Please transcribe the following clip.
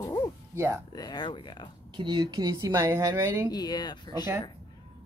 Yeah. There we go. Can you see my handwriting? Yeah, for sure.